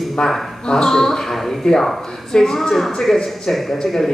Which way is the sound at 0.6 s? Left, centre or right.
Centre.